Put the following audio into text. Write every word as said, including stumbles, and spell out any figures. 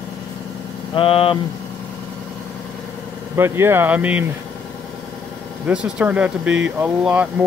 Um, but yeah, I mean, this has turned out to be a lot more.